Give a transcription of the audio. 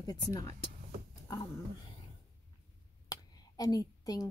It's not anything.